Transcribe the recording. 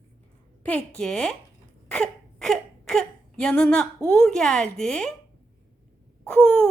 Peki K, K, K yanına U geldi. Ku.